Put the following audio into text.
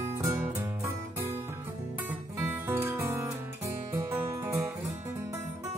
(no speech)